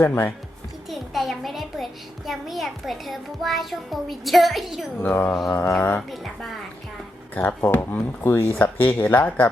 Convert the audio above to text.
อนไหม คิดถึงแต่ยังไม่ได้เปิด ยังไม่อยากเปิดเทอมเพราะว่าช่วงโควิดเยอะอยู่ เหรอ โควิดระบาดค่ะ ครับผมคุยสัพเพเหระกับ